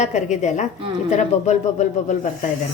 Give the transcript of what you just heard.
ಕರಗಿದೆ ಅಲ್ಲ, ಈ ಥರ bubble bubble bubble ಬರ್ತಾ ಇದೆ.